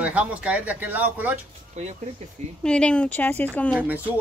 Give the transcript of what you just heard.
Dejamos caer de aquel lado, Colocho. Pues yo creo que sí. Miren, muchachos, así es como. Me subo.